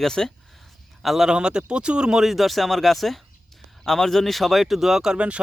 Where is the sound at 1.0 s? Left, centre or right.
Centre.